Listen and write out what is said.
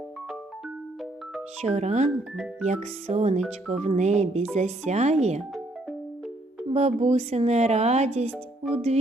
Щоранку, як сонечко в небі засяє, бабусина радість удвічі.